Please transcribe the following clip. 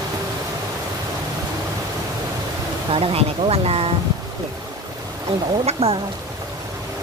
Rồi đơn hàng này của anh Vũ Đắc Bơ thôi.